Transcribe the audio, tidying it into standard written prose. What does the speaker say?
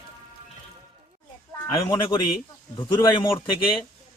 আমি মনে করি ধুতুরবাড়ি মোড় থেকে